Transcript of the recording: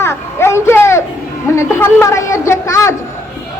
এই যে মানে ধান মাড়াইয়ের যে কাজ।